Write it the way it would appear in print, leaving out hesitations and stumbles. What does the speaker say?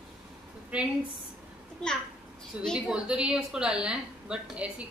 तो फ्रेंड्स कितना सुविधि बोल तो रही है उसको डालना है, बट ऐसी।